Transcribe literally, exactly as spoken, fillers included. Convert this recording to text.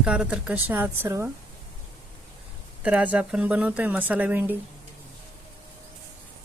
नमस्कार, तर कसे आहात सर्व? तर आज आपण बनवतोय मसाला भेंडी.